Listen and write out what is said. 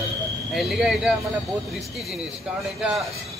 এর লিগে এটা মানে বহুত রিস্কি জিনিস, কারণ এটা।